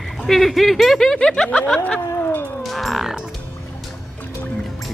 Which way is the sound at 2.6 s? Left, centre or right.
Centre.